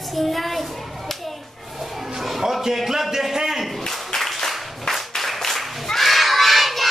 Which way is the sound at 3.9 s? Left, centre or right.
Centre.